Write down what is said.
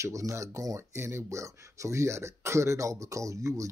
Was not going anywhere. So he had to cut it off because you was